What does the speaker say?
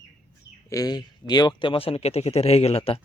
એ ગયા વખતે છે ને કેતે કેતે રહી ગયેલા હતા.